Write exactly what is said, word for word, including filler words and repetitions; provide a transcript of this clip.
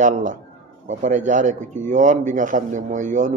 Yàlla ba pare jaaree ko ci yoon bi nga xam ne mooy yoonu.